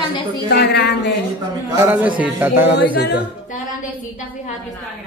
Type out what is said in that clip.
Está grande. Está grandecita, está grandecita. Está grandecita, fíjate.